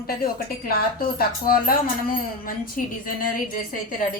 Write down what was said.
ఉంటుంది. ఒకటి క్లాత్ తక్కువలో మనము మంచి డిజైనరీ డ్రెస్ అయితే రెడీ.